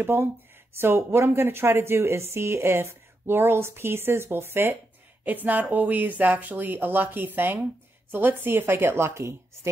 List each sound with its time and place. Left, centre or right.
0.0 s a woman's voice: right